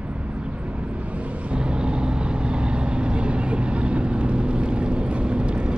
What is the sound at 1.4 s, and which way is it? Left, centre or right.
Vehicle, right.